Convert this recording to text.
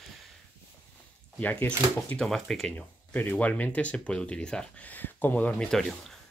Ya que es un poquito más pequeño, pero igualmente se puede utilizar como dormitorio.